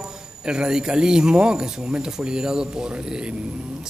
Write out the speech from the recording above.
El radicalismo, que en su momento fue liderado por